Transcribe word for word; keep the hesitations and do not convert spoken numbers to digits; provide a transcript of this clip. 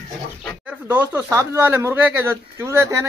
सिर्फ दोस्तों सब्ज वाले मुर्गे के जो चूजे थे ना।